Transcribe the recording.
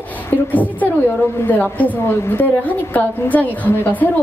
이렇게 실제로 여러분들 앞에서 무대를 하니까 굉장히 감회가 새로워.